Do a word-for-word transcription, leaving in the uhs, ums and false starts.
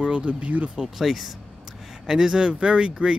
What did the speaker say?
World a beautiful place. And there's a very great